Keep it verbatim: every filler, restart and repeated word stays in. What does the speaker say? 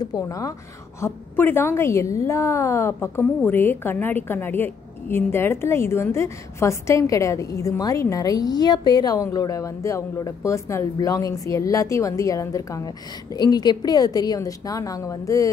போனால் அப்படி தாங்க எல்லா பக்கமும் ஒரே கண்ணாடி கண்ணாடியாக. இந்த இடத்துல இது வந்து ஃபஸ்ட் டைம் கிடையாது. இது மாதிரி நிறைய பேர் அவங்களோட வந்து அவங்களோட பர்சனல் பிலாங்கிங்ஸ் எல்லாத்தையும் வந்து இழந்திருக்காங்க. எங்களுக்கு எப்படி அது தெரிய வந்துச்சுன்னா, நாங்கள் வந்து.